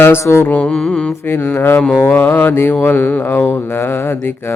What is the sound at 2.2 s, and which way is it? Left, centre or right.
Mantra, left.